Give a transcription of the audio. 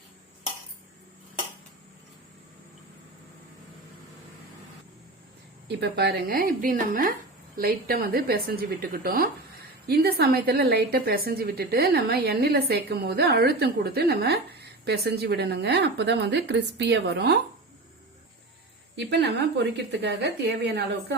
இப்ப பாருங்க, இப்படி நம்ம லைட்டா வந்து பிசைஞ்சு விட்டுக்கிட்டோம். இந்த சமயத்துல லைட்டா பிசைஞ்சு விட்டுட்டு நம்ம எண்ணெயில சேர்க்கும் போது அழுத்தம் கொடுத்து நம்ம பிசைஞ்சு விடணுங்க. அப்பதான் வந்து கிறிஸ்பியா வரும். இப்ப நம்ம பொரிக்கிறதுக்காக தேவையான அளவுக்கு